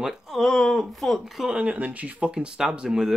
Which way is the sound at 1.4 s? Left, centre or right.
Right.